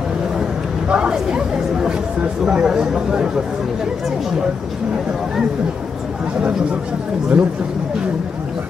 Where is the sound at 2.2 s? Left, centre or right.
Right.